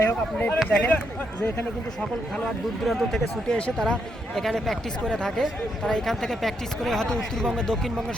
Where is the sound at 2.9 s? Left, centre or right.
Centre.